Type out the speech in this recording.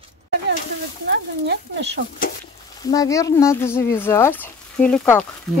Завязывать надо, нет, мешок? Наверное, надо завязать. Или как? Нет.